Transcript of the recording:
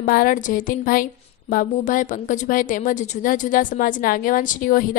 બારડ, જયતીનભાઈ, બાબુભાઈ, પંકજભાઈ તેમજ જુદા જુદા સમાજના આગેવાનશ્રીઓ.